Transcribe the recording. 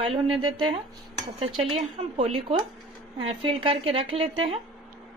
Boil होने देते हैं। तब तक चलिए हम पोली को फिल करके रख लेते हैं।